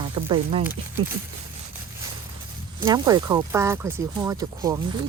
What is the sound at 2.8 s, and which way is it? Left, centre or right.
Speech, centre.